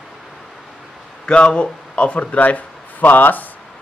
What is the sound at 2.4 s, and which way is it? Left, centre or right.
Speech, left.